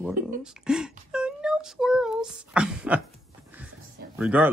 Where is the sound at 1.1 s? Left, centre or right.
Centre.